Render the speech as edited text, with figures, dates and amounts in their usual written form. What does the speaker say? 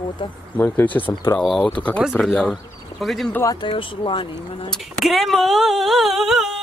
Puta. Monika, jučer sam prao auto, kak je prljav. Pa vidim blata još od lani ima, ne. Gremo!